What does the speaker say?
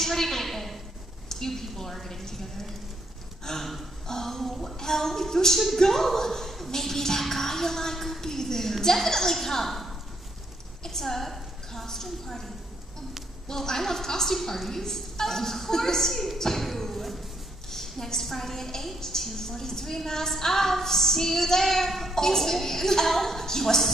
Friday night, you people are getting together. Oh, Elle, you should go. Maybe that guy you like will be there. Definitely come. It's a costume party. Well, I love costume parties. Of course you do. Next Friday at 8, 243 Mass Ave. See you there. Thanks, Vivian. Elle, you are